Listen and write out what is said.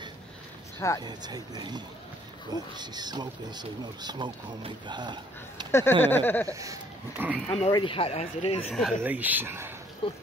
It's hot. Can't take the heat. But she's smoking, so you know the smoke gonna make her hot. I'm already hot as it is. Inhalation.